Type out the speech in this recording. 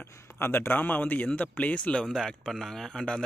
அந்த ட்ராமா வந்து எந்த பிளேஸில் வந்து ஆக்ட் பண்ணாங்க, அண்ட் அந்த